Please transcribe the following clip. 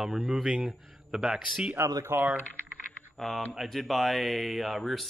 I'm removing the back seat out of the car. I did buy a rear